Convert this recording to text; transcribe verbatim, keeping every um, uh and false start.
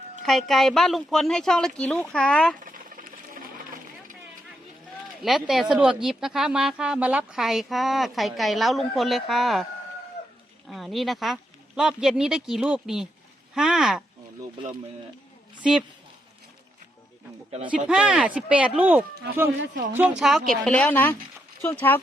ไข่ไก่บ้านลุงพลให้ช่องละกี่ลูกคะ แล้วแต่สะดวกหยิบนะคะมาค่ะมารับไข่ค่ะ ไข่ไก่เล้าลุงพลเลยค่ะ อ่านี่นะคะ รอบเย็นนี้ได้กี่ลูกนี่ห้า ลูกเริ่มเลยเนี่ย สิบ สิบห้าสิบแปดลูก ช่วงช่วงเช้าเก็บไปแล้วนะ ช่วงเช้า